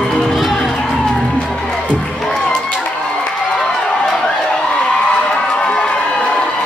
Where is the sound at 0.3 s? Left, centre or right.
Centre.